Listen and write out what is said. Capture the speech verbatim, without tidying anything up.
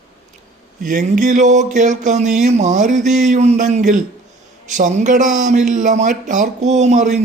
എങ്കിലോ കേൾക്ക നീ, മാരുതിയുണ്ടെങ്കിൽ സങ്കടമില്ല മറ്റാർക്കുമറി.